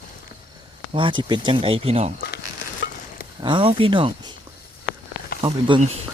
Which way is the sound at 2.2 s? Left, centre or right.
Left.